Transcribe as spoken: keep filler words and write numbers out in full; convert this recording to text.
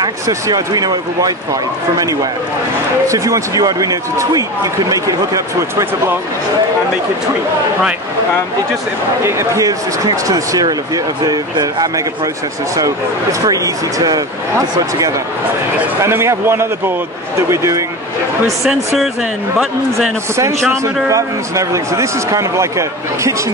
Access the Arduino over Wi-Fi from anywhere. So if you wanted your Arduino to tweet, you could make it hook it up to a Twitter blog and make it tweet. Right. Um, it just it, it appears, it connects to the serial of the, of the, the Atmega processor, so it's very easy to, to put together. And then we have one other board that we're doing. With sensors and buttons and a potentiometer. Sensors and buttons and everything. So this is kind of like a kitchen